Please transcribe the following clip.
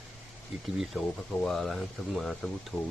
Itipi so bhagavā arahaṃ sammāsambuddho